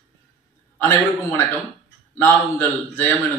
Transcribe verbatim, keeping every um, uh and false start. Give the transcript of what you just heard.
அனைவருக்கும் வணக்கம். நான் உங்கள் ஜெயமெனு.